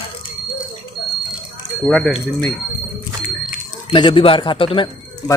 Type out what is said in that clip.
थोड़ा डस्टबिन में ही। मैं जब भी बाहर खाता हूँ तो मैं।